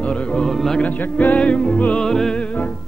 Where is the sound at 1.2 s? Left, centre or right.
Left.